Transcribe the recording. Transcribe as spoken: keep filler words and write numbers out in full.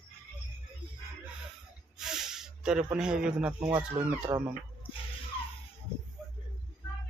तरी पण ह्या विघ्नातनं वाचलोय मित्रांनो.